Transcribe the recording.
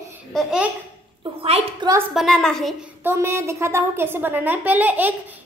एक white cross बनाना है, तो मैं दिखाता हूँ कैसे बनाना है। पहले एक